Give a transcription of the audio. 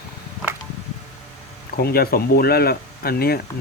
คงจะสมบูรณ์แล้วล่ะอันเนี้ย